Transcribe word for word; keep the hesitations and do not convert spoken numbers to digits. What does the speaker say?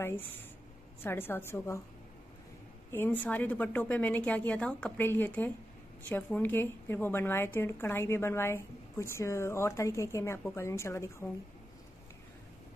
Price साढ़े सात सौ का। इन सारे दुपट्टों पे मैंने क्या किया था, कपड़े लिए थे शेफून के, फिर वो बनवाए थे, कढ़ाई पे बनवाए, कुछ और तरीके के मैं आपको कल इंशाल्लाह दिखाऊंगी।